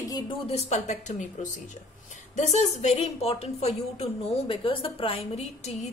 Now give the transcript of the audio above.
Do this pulpectomy procedure? This is very important for you to know because the primary teeth